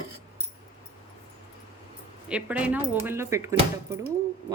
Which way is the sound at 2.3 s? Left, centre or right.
Centre.